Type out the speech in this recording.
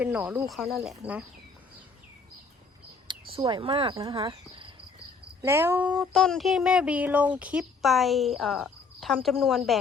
เป็นหน่อลูกเขานั่นแหละนะ สวยมากนะคะ แล้วต้นที่แม่บีลงคลิปไป ทำจำนวนแบ่ง